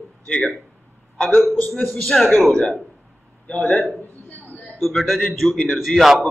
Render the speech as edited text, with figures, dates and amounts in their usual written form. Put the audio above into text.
ठीक है, अगर उसमें फिशन अगर हो जाए, क्या हो जाए, तो बेटा जी जो एनर्जी आपको।